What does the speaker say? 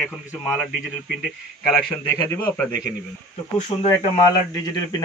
এখন কিছু মালার ডিজিটাল প্রিন্টের কালেকশন দেখা দিব, আপনারা দেখে নেবেন। তো খুব সুন্দর একটা মালার ডিজিটাল প্রিন্ট।